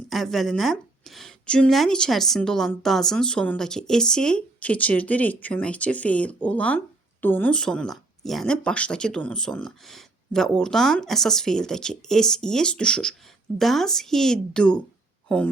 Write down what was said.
Əvvəlinə cümlənin içərisində olan does-ın sonundakı s-i keçirdirik köməkçi feil olan do-nun sonuna. Yəni başdakı do-nun sonuna. Və oradan əsas feildəki s, es düşür. Does he do?